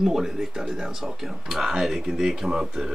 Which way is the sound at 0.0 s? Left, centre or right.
Centre.